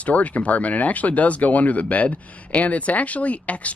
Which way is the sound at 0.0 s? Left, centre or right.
Left.